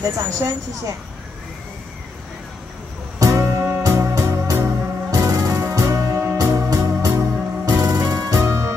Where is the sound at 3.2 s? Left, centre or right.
Right.